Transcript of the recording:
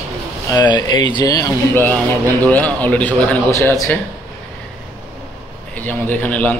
এই যে আমরা, আমার বন্ধুরা অলরেডি সবাই এখানে বসে আছে। এই যে আমাদের এখানে লাঞ্চ।